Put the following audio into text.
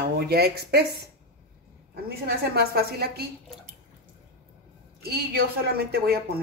Olla express. A mí se me hace más fácil aquí. Y yo solamente voy a poner